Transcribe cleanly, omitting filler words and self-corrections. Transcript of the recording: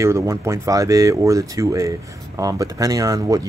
or the 1.5A or the 2A. But depending on what